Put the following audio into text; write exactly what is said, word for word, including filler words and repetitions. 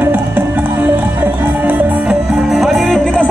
Hadirin kita.